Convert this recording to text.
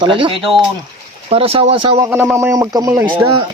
Talaga? Kayo doon. Para sawa-sawa ka na mamayang magkamol ng isda.